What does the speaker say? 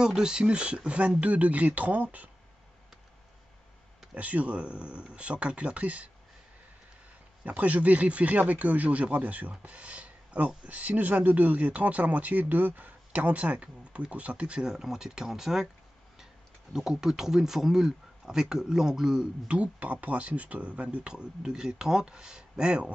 De sinus 22 degrés 30, bien sûr, sans calculatrice. Et après, je vérifierai avec GeoGebra, bien sûr. Alors, sinus 22 degrés 30, c'est la moitié de 45. Vous pouvez constater que c'est la moitié de 45. Donc, on peut trouver une formule avec l'angle double par rapport à sinus 22 degrés 30. Mais on